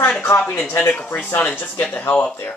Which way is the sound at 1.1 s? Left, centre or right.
Left.